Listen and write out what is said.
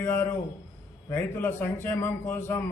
గారు రైతుల సంక్షేమం కోసం.